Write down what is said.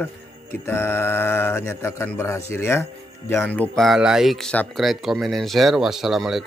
Kita nyatakan berhasil ya. Jangan lupa like, subscribe, comment, and share. Wassalamualaikum.